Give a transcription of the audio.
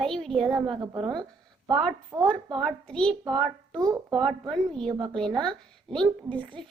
5 video தான் பார்க்க போகிறோம். Part 4, part 3, part 2, part 1 video பார்க்கலைன்னா link description.